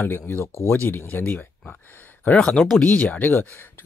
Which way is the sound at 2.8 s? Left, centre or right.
Left.